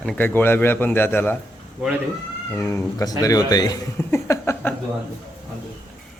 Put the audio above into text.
आणि काही गोळ्या बिळ्या पण द्या त्याला. गोळ्या देऊ? कसं तरी होतंय. हात धु, हात धु, हात धु.